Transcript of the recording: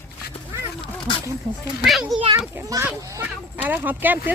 หอมแก้มหอมแก้มหอมแก้ม อะแล้วหอมแก้มสิ